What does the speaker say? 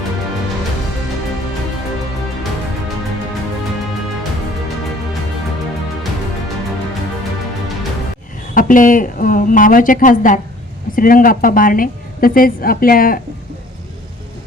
आपले मावळचे खासदार श्रीरंग आप्पा बारणे, तसेच आपल्या.